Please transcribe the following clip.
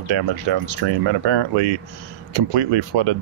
Damage downstream and apparently completely flooded.